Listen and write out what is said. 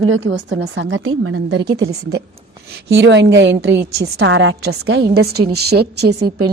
వెలుగులోకి వస్తున్న సంగతి మనందరికీ తెలిసిందే. హీరోయిన్గా ఎంట్రీ ఇచ్చి స్టార్ యాక్ట్రెస్గా ఇండస్ట్రీని షేక్ చేసి పెళ్లి.